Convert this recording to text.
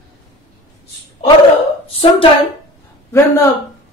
Or sometime when